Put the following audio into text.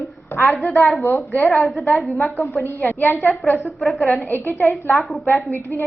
अर्जदार व गैर अर्जदार विमा कंपनी यांच्यात प्रस्तुत प्रकरण 41 लाख रुपयात मिटविण्यात.